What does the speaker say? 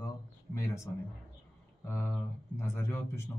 می‌رسانیم. نظریات، پیشنهاد.